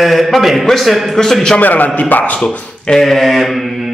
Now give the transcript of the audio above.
Va bene, questo diciamo era l'antipasto.